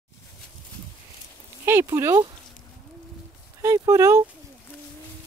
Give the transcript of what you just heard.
Hey, poodle. Hey, poodle.